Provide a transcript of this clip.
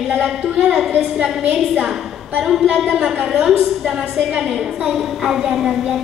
La lectura de tres fragments de Per un plat de macarrons, de Mercè Canela. Allarrabiat.